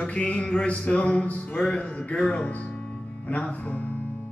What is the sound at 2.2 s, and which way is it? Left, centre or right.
Music, left.